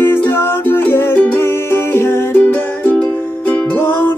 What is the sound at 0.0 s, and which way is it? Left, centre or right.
Music, left.